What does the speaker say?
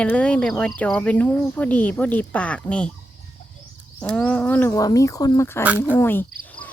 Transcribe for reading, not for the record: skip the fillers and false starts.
เลยแบบว่าจอเป็นหูพอดีพอดีปากนี่ อ๋อนึกว่ามีคนมาขายห้อย